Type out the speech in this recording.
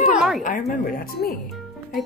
Super Mario. I remember, that's me.